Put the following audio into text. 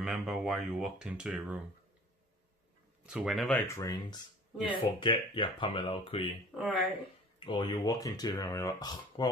Remember why you walked into a room. So whenever it rains, you forget you're Pamela Okoye. All right. Or you walk into a room and you're like, oh,